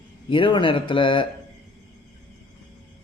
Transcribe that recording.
இரவு நேரத்தில்.